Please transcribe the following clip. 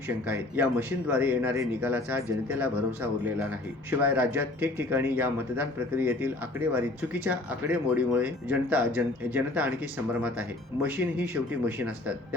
शंका आहेत. या मशीनद्वारे येणारे निकालाचा जनतेला भरोसा उरलेला नाही. शिवाय राज्यात ठिकठिकाणी या मतदान प्रक्रियेतील आकडेवारी चुकीच्या आकडेमोडीमुळे जनता आणखी संभ्रमात आहे. मशीन ही शेवटी मशीन असतात.